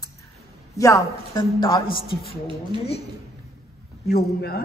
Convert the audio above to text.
Ja, dann da ist die Froni, Junge.